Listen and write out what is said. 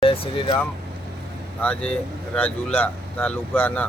જય શ્રી રામ. આજે રાજુલા તાલુકાના